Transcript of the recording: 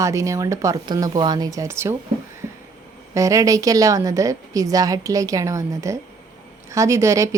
ആദിനെ കൊണ്ട് പുറത്തൊന്ന് പോകാമെന്ന് വിചാരിച്ചു. വേറെ എവിടേക്കല്ല വന്നത്, പിസ്സ ഹട്ടിലേക്കാണ് വന്നത്. ആദ്യം ഇതുവരെ.